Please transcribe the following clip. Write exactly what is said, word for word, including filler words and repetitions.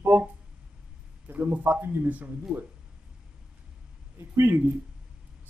Che abbiamo fatto in dimensione due. E quindi